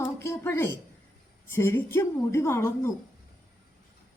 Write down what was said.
നോക്കിയപ്പോഴേ ശരിക്കും മുടി വളർന്നു.